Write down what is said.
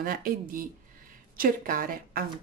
E di cercare ancora.